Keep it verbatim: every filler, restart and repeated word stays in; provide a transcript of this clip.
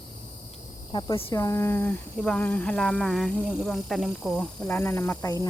Tapos yung ibang halaman, yung ibang tanim ko, wala na, namatay na.